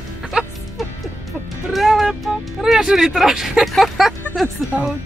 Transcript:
Gospode, prelepo. Rešeni troškovi.